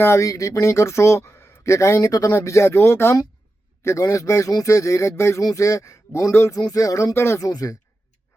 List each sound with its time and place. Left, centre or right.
0.0 s speech: left
6.6 s speech: left
7.3 s speech: left